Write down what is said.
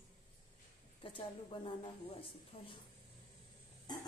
कचालू बनाना हुआ सफल।